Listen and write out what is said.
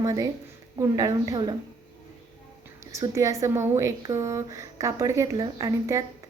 गुंडाळून ठेवलं. सुती असं मऊ एक कापड घेतलं आणि त्यात.